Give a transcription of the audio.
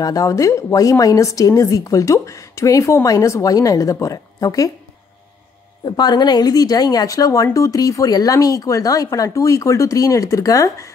அதாவது y minus 10 is equal to 24 minus y நான் எழுத போகிறேன். ஓகே, பாருங்க, நான் எழுதிட்டேன். இங்கே ஆக்சுவலாக 1 2 3 4 எல்லாமே ஈக்குவல் தான். இப்போ நான் 2 ஈக்குவல் டு 3ன்னு எடுத்திருக்கேன்.